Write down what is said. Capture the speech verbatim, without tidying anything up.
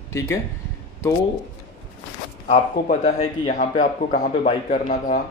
ठीक है, तो आपको पता है कि यहाँ पे आपको कहाँ पे बाई करना था।